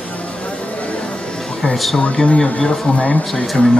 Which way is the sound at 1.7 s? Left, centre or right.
Centre.